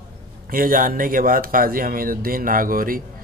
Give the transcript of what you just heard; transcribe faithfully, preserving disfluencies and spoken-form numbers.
ये जानने के बाद काजी हमीदुद्दीन नागौरी।